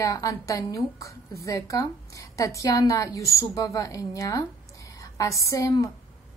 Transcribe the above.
Αντανιούκ 10, Τατιάνα Γιουσούμπαβα 9, Ασέμ.